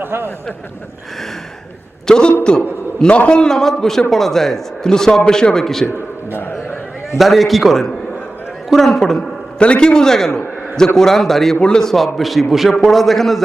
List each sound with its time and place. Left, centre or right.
0.0 s speech: right
2.0 s a man's voice: centre
6.3 s a sound: left
7.2 s a man's voice: centre
9.6 s a man's voice: left; by 13.4 s centre